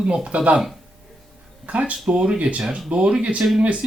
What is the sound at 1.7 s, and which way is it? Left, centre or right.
Speech, right.